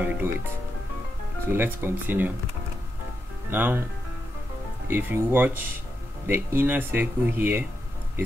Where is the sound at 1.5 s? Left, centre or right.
Right.